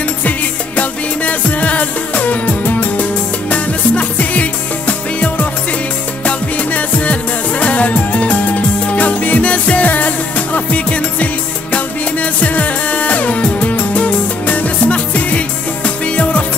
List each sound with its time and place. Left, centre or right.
0.7 s music: left